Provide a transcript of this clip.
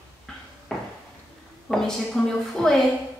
Vou mexer com o meu fouet.